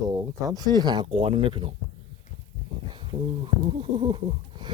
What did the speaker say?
สอง สาม สี่ ห้ากอหนึ่งเลยพี่น้อง โอ้โห